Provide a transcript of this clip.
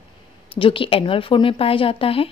जो कि animal food में पाया जाता है।